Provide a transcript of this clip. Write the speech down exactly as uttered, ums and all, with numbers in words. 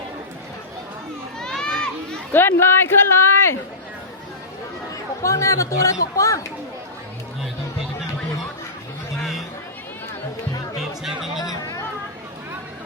ขึ้นเลยขึ้นเลย ปกป้องหน้าประตูเลยปกป้อง ต้องเตะจากหน้าประตูครับนะครับตอนนี้ เกมใส่กันแล้วครับ